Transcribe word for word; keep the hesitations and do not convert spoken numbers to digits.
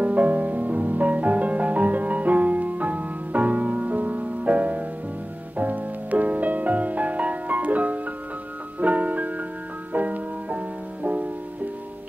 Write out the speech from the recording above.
(no speech)